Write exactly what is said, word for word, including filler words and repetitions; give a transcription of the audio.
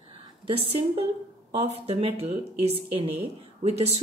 The symbol of the metal is Na with the